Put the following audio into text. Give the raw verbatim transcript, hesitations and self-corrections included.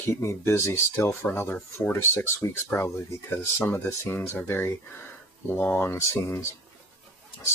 Keep me busy still for another four to six weeks probably, because some of the scenes are very long scenes.